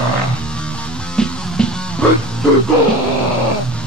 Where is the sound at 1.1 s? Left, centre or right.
Centre.